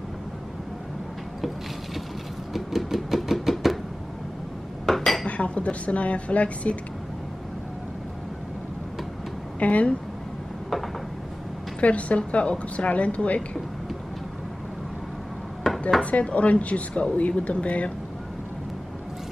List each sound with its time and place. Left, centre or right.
2.5 s a sound: centre
4.8 s dishes: centre
5.2 s speech: left
9.6 s a woman's voice: left
11.8 s speech: left
15.7 s dishes: centre
16.0 s speech: left